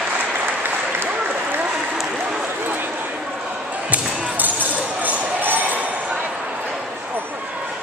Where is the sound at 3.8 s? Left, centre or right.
Right.